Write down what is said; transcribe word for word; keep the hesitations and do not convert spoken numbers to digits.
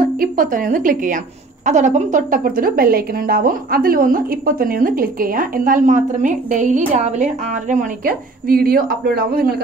ഇപ്പോൾ തന്നെ ഒന്ന് ക്ലിക്ക് ചെയ്യാം. അതോടൊപ്പം തൊട്ടപ്പുറത്തൊരു ബെല്ലൈക്കൺ ഉണ്ടാവും, അതിലൊന്ന് ഇപ്പോൾ തന്നെ ഒന്ന് ക്ലിക്ക് ചെയ്യാം. എന്നാൽ മാത്രമേ ഡെയിലി രാവിലെ ആറര മണിക്ക് വീഡിയോ അപ്ലോഡ് ആവുമ്പോൾ നിങ്ങൾക്ക്.